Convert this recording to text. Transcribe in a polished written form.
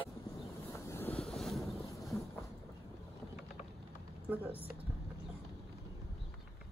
Look at those six pack.